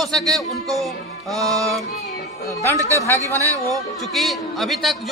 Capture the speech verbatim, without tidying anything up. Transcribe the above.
हो सके उनको दंड के भागी बने वो, चूँकि अभी तक जो।